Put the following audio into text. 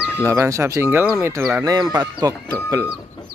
8 sub single, middleane 4 box double.